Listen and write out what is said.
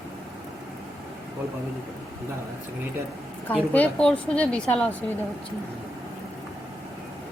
Call পাবে কি করে? দাঁড়াও এক সেকেন্ড, এটা কালকে পরশু যে বিশাল অসুবিধা হচ্ছে।